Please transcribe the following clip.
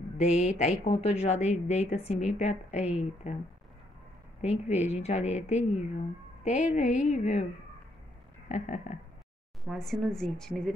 Deita. Aí quando tô de lado, ele deita assim bem perto. Eita. Tem que ver, gente. Olha, é terrível. Terrível. Uma sinusite, misericórdia.